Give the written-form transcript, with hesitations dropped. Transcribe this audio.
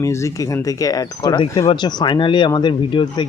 Music এখান থেকে add করা। দেখতে পাচ্ছ ফাইনালি আমাদের ভিডিওতে।